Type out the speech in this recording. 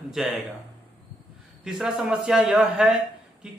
जाएगा। तीसरा समस्या यह है कि